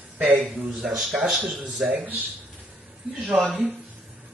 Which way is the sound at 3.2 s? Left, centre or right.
Centre.